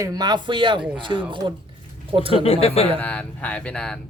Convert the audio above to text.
มาเฟียโหชื่อโคตรโคตรเถื่อนเลยมาเฟีย นานหายไปนาน